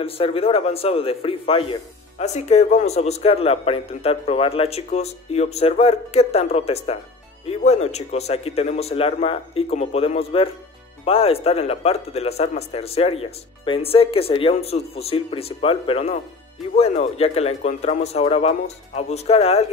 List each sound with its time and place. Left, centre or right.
0.0 s a man's voice: left